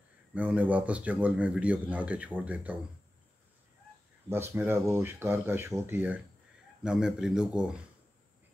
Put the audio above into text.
मैं उन्हें वापस जंगल में वीडियो बना के छोड़ देता हूँ। बस मेरा वो शिकार का शौक़ ही है, ना मैं परिंदों को।